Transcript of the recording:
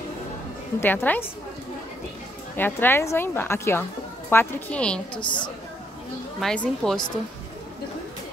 Não tem atrás? É atrás ou embaixo? Aqui, ó. 4.500. Mais imposto.